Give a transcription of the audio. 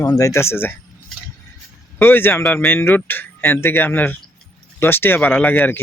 যাইতেছে যে ওই যে আপনার মেইন রুট, এখান থেকে আপনার 10 টাকা ভাড়া লাগে আর কি।